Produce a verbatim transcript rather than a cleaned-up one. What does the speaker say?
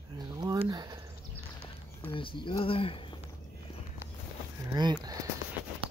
There's one. There's the other. All right.